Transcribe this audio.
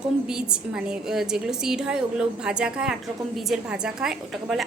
বীজ মানে যেগুলো সিড হয় ওগুলো ভাজা খায়, 8 রকম বীজের ভাজা খায়, ওটাকে বলে।